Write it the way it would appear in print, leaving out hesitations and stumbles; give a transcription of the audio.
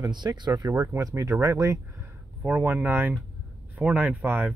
6, or if you're working with me directly, 419-495.